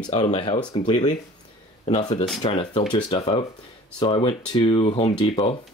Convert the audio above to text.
Out of my house completely. Enough of this trying to filter stuff out. So I went to Home Depot.